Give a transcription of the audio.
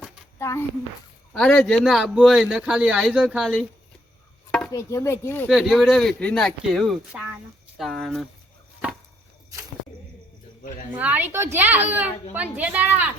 તાન. અરે જેને આબુ હોય એને ખાલી આવી જાઓ ખાલી. પેઢીઓ બેઢીઓ. પેઢી વેઢી વિખરી નાખીએ એવું. તાન. તાણ. મારી તો જ્યાં હવે, પણ જે દાડા.